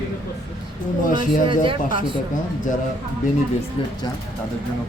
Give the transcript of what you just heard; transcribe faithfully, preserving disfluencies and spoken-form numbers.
উনআশি হাজার পাঁচশো টাকা। যারা বেনি ব্রেসলেট চান, তাদের জন্য।